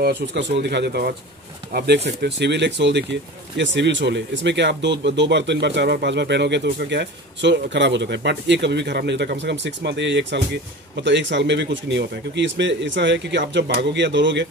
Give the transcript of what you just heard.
Shoes का soul दिखा देता हूँ आज, आप देख सकते हो सिविल एक सोल देखिए, ये सिविल सोल है। इसमें क्या आप दो बार, तीन बार, चार बार, पांच बार पहनोगे तो उसका क्या है सोल खराब हो जाता है, बट ये कभी भी खराब नहीं होता। कम से कम 6 मंथ या एक साल की, मतलब एक साल में भी कुछ नहीं होता है, क्योंकि इसमें ऐसा है क्योंकि आप जब भागोगे या दौड़ोगे।